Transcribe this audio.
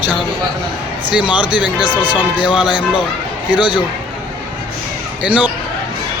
Channel Shri Maruti Venkateswara స్వామి దేవాలయంలో ఈరోజు ఎన్నో.